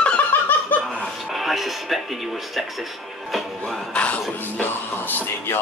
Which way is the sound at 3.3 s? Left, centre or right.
Centre.